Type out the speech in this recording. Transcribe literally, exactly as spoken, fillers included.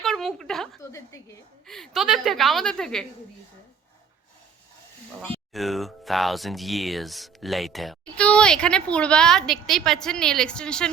ওর মুখটা। তোদের থেকে। তোদের থেকে, আমাদের থেকে। Two thousand years later. তো এখানে পূর্বা দেখতেই পাচ্ছেন নেল এক্সটেনশন।